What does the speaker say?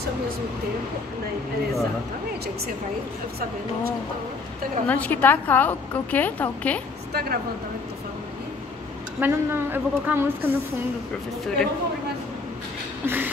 Ao mesmo tempo, né? Exatamente, é que você vai sabendo onde que tá gravando. Onde que tá, o quê? Tá o quê? Você tá gravando também o que eu tô falando aqui? Mas não, eu vou colocar a música no fundo, professora. Eu não vou abrir mais.